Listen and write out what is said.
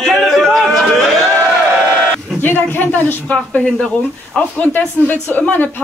Jeder kennt deine Sprachbehinderung. Aufgrund dessen willst du immer eine